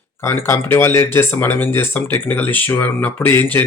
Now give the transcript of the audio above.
కానీ కంపెనీ వాళ్ళు లేట్ చేస్తే మనం ఏం చేస్తాం? టెక్నికల్ ఇష్యూ ఉన్నప్పుడు ఏం.